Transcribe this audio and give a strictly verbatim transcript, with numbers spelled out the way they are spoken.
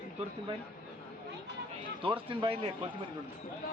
ತೋರಿಸ್ತೀನಿ ಬಾಯಿ, ತೋರಿಸ್ತೀನಿ ಬಾಯಿ. ಇಲ್ಲಿ ಕೋತಿ ಮರಿ ನೋಡಿ.